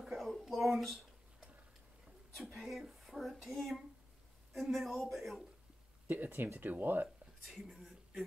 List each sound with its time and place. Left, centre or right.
0.0 s a sound: centre
0.5 s speech: centre
2.3 s speech: centre
6.0 s speech: right
7.4 s speech: centre